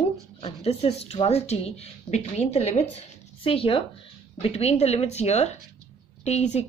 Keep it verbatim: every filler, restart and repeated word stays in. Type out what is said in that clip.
And this is twelve t. Between the limits, see here, between the limits here, t is equal